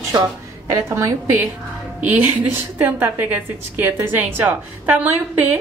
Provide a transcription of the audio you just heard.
Ó, ela é tamanho P. E deixa eu tentar pegar essa etiqueta, gente, ó. Tamanho P.